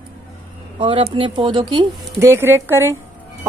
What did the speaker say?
और अपने पौधों की देखरेख करें।